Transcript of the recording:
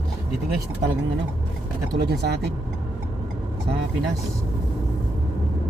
Dito guys, talagang ano, katulad yan sa atin. Sa Pinas.